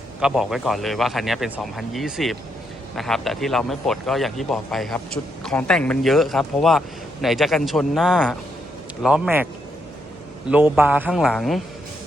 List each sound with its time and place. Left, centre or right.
0.2 s speech: centre
10.5 s speech: centre